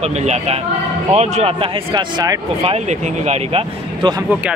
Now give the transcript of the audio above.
पर मिल जाता है। और जो आता है इसका साइड प्रोफाइल देखेंगे गाड़ी का तो हमको क्या।